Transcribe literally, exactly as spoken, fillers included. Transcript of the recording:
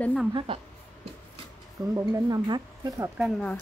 Đến năm H ạ. Cứng bốn đến năm H, thích hợp các anh.